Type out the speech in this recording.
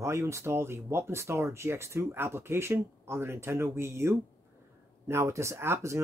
How you install the WeaponStar GX2 application on the Nintendo Wii U. Now what this app is going